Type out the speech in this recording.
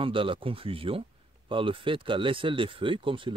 Dans la confusion par le fait qu'à l'aisselle des feuilles, comme c'est